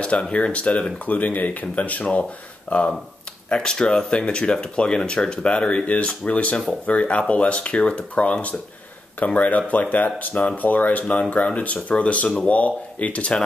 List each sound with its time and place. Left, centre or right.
0.0 s speech: left
2.7 s speech: centre